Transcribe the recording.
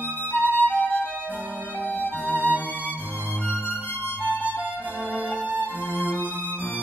(no speech)